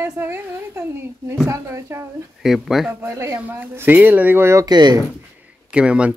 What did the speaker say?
Ya sabía, ahorita ni saldo echado. Sí, pues. Para poderle llamar. Sí, le digo yo que me mantenga.